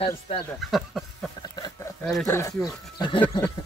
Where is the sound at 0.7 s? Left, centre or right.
Centre.